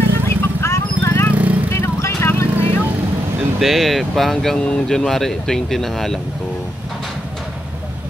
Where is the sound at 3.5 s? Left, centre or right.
Centre.